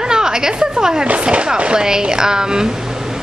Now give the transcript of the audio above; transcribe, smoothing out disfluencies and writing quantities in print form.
I don't know. I guess that's all I have to say about Play.